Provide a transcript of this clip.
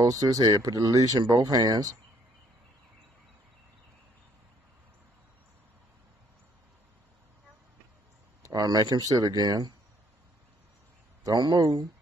Close to his head. Put the leash in both hands. All right, make him sit again. Don't move.